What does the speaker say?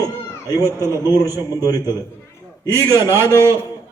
50ಅಲ್ಲ 100 ವರ್ಷ ಮುಂದುವರಿತದೆ. ಈಗ ನಾನು.